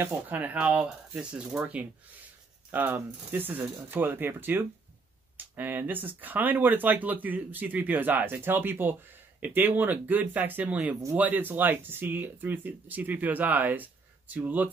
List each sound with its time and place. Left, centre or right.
0.0 s speech: right
0.7 s speech: centre